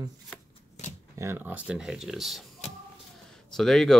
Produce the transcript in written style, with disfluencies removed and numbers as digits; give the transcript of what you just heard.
And Austin Hedges. So there you go.